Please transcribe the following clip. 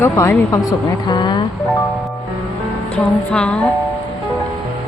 ก็ขอให้มีความสุขนะคะ ท้องฟ้า